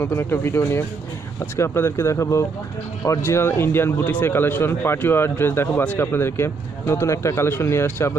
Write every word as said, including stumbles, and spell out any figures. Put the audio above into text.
নতুন একটা ভিডিও নিয়ে। আজকে আপনাদেরকে দেখাবো অরিজিনাল ইন্ডিয়ান বুটিক্সের collection, party war dress দেখাবো আজকে আপনাদেরকে। নতুন একটা কালেকশন নিয়ে আসছে।